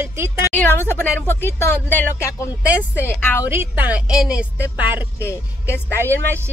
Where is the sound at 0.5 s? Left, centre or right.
Centre.